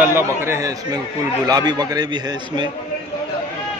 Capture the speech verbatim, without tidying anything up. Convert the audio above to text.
अल्लाह बकरे हैं इसमें, फुल गुलाबी बकरे भी है इसमें।